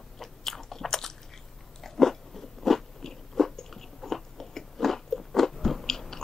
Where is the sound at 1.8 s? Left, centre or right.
Centre.